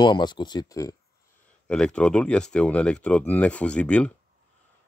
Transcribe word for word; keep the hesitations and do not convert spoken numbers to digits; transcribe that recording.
Nu am ascuțit electrodul, este un electrod nefuzibil.